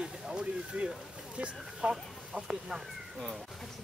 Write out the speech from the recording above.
I only feel this part of Vietnam.